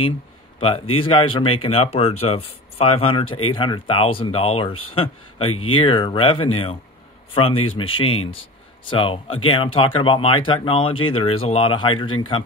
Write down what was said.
But these guys are making upwards of $500,000 to $800,000 a year revenue from these machines. So again, I'm talking about my technology. There is a lot of hydrogen companies.